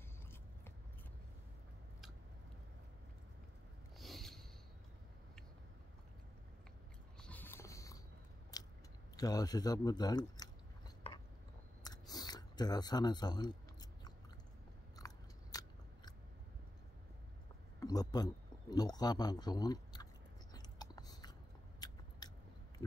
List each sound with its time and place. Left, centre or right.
4.0 s a sound: centre
7.2 s a sound: centre
8.5 s biting: centre
9.1 s speech: centre
11.8 s a sound: centre
15.0 s biting: centre
17.7 s speech: centre
20.5 s biting: centre
21.7 s scissors: centre